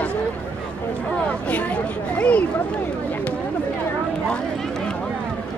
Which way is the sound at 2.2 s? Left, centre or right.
Left.